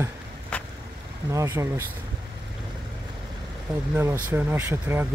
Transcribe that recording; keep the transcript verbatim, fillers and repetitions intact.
Nažalost, odnelo sve naše tragove.